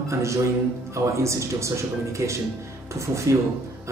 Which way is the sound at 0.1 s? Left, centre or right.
Right.